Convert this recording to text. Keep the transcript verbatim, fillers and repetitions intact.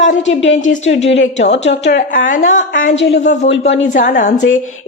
Dentistry director doctor Anna Angelova Volponi জানান যে।